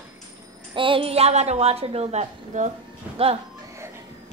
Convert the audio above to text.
And y'all about to watch her do about go. Go.